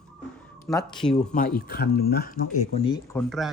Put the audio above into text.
นัดคิวมาอีกคันหนึ่งนะ น้องเอกวันนี้คนแรก